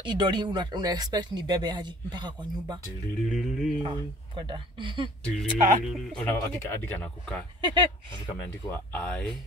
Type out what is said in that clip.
Idoli una expect ni bebe aje mpaka kwa nyumba? Kwenda. Ona andika na kukaa. Alafu kameandikwa I.